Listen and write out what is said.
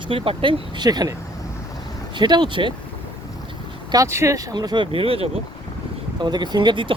করি part time সেখানে। সেটা হচ্ছে কাজ শেষ, আমরা সবাই বেরোয় যাব, আমাদেরকে ফিঙ্গার দিতে।